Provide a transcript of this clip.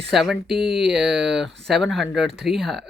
70 700 3.